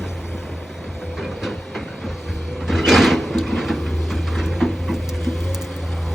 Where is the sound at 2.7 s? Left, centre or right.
Centre.